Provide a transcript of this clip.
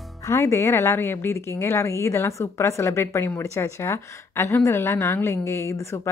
Hi there, எல்லோரும் எப்படி இருக்கீங்க? எல்லோரும் ஈதெல்லாம் சூப்பராக செலிப்ரேட் பண்ணி முடிச்சாச்சா? அல்ஹம்துலில்லாஹ், நாங்களும் இங்கே ஈது சூப்பராக.